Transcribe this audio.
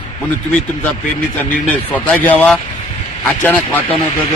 म्हणून तुम्ही तुमचा पेरणीचा निर्णय स्वतः घ्यावा. अचानक वातावरण.